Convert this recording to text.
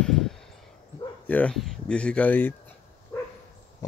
Yeah, basically.